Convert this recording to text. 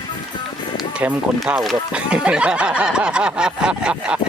แคมป์คนเฒ่าครับ